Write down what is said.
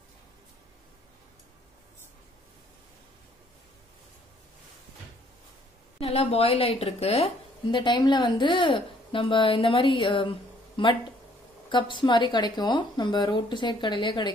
நல்லா பாயில் ஆயிட்டு இருக்கு. இந்த டைம்ல வந்து நம்ம இந்த மாதிரி மட் கப்ஸ் மாதிரி கிடைக்கும், நம்ம ரோட்டு சைடு கடையிலே கிடைக்கும்.